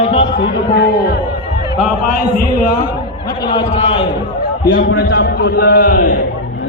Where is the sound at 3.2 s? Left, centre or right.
Centre.